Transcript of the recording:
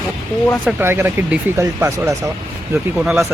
थोडासा ट्राय करा की डिफिकल्ट पासवर्ड असावा, जो की कोणाला.